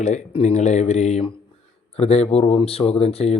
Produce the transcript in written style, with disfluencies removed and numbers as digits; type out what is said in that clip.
നിങ്ങളേവരെയും ഹൃദയപൂർവ്വം സ്വാഗതം ചെയ്യുന്നു.